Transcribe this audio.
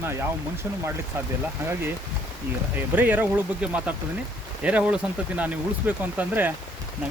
ಯಾವ ಮನುಷ್ಯನೂ ಮಾಡ್ಲಿಕ್ಕೆ ಸಾಧ್ಯ ಇಲ್ಲ. ಹಾಗಾಗಿ ಈ ಬರೀ ಎರೆಹುಳು ಬಗ್ಗೆ ಮಾತಾಡ್ತಿದ್ದೀನಿ. ಎರೆಹುಳು ಸಂತತಿನ ನೀವು ಉಳಿಸ್ಬೇಕು ಅಂತಂದರೆ ನಾವು.